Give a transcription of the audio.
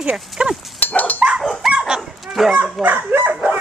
Here, come on. Up. Yeah, well.